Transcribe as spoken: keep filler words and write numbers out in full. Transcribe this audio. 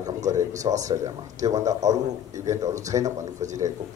गरिरहेको छ अस्ट्रेलियामा, त्योभन्दा अरू इभेन्टहरू छैन भन्नु खोजिरहेको।